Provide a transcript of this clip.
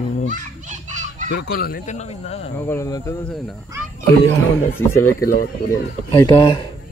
Pero con los lentes no vi nada. No, con los lentes no se ve nada. Ahí está. Sí se ve que la va cubriendo. Ahí está.